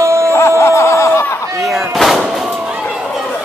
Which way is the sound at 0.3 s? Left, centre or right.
Left.